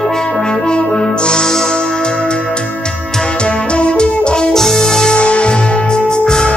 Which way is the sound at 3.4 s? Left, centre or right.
Left.